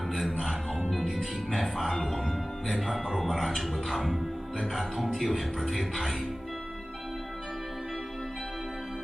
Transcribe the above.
ำเนินงานของมูลนิธิแม่ฟ้าหลวง ในพระบรมราชูปถัมภ์และการท่องเที่ยวแห่งประเทศไทย